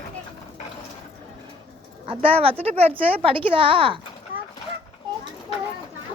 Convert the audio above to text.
அத்தை வச்சுட்டு போயிடுச்சு, படிக்குதா?